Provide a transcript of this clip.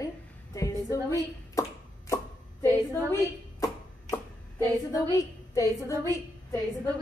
Days of the week. Days of the week. Days of the week. Days of the week. Days of the week.